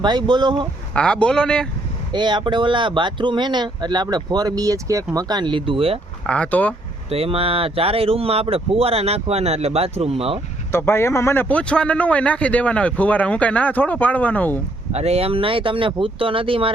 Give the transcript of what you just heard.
ભાઈ બોલો હો. હા, બોલો ને. એ આપણે ઓલા બાથરૂમ હે ને, એટલે આપણે 4 BHK એક મકાન લીધું હે. હા, તો? તો એમાં ચારેય રૂમમાં આપણે ફુવારા નાખવાના, એટલે બાથરૂમમાં હો. તો ભાઈ, એમાં મને પૂછવાનું ન હોય, નાખી દેવાના હોય ફુવારા. હું કઈ ના થોડો પાડવાનો હું. અરે એમ નહીં, તમને પૂછતો નથી મારે.